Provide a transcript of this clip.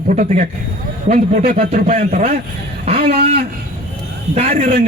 Photo ತೆಗ್ಯಾಕ. ಒಂದು ಫೋಟೋಕ್ಕೆ 10 ರೂಪಾಯಿ ಅಂತಾರ. ಅವ ದಾರಿ.